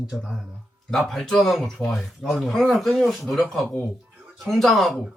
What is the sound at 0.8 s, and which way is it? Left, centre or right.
Speech, centre.